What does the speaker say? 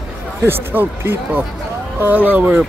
There's still people all over.